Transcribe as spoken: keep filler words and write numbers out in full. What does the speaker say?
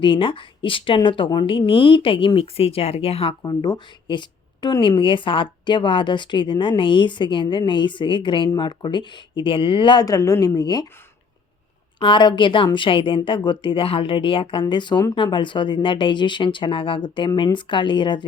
ಪುದೀನ ಇಷ್ಟನ್ನು ತೊಗೊಂಡು ನೀಟಾಗಿ ಮಿಕ್ಸಿ ಜಾರ್ಗೆ ಹಾಕ್ಕೊಂಡು ಎಷ್ಟು ನಿಮಗೆ ಸಾಧ್ಯವಾದಷ್ಟು ಇದನ್ನು ನೈಸಿಗೆ ಅಂದರೆ ನೈಸಿಗೆ ಗ್ರೈಂಡ್ ಮಾಡ್ಕೊಳ್ಳಿ. ಇದೆಲ್ಲದರಲ್ಲೂ ನಿಮಗೆ ಆರೋಗ್ಯದ ಅಂಶ ಇದೆ ಅಂತ ಗೊತ್ತಿದೆ ಆಲ್ರೆಡಿ. ಯಾಕಂದರೆ ಸೋಂಪನ್ನ ಬಳಸೋದ್ರಿಂದ ಡೈಜೆಷನ್ ಚೆನ್ನಾಗಾಗುತ್ತೆ, ಮೆಣಸ್ಕಾಳು ಇರೋದ್ರಿಂದ.